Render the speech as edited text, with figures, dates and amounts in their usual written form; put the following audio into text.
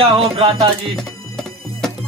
हो भ्राता जी।